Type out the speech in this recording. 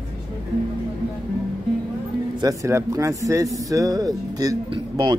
Ça, c'est la princesse. Bon,